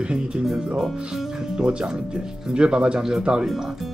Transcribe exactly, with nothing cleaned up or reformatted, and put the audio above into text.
愿意听的时候多讲一点。你觉得爸爸讲的有道理吗？